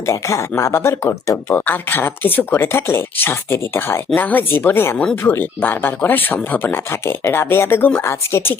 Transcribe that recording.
দেখা মা বাবার কর্তব্য, আর খারাপ কিছু করে থাকলে শাস্তি দিতে হয়, না হয় জীবনে এমন ভুল বারবার করার সম্ভাবনা থাকে। রাবেয়া বেগম আজকে ঠিক।